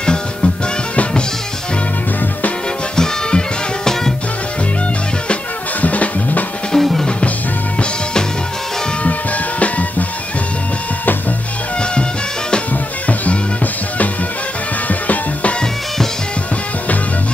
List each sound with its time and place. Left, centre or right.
0.0 s music: centre
3.0 s music: centre
5.3 s music: left
6.7 s music: centre
7.1 s music: left
9.0 s music: left
11.8 s music: centre
14.9 s music: left